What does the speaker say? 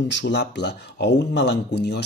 Inconsolable o un malenconiós.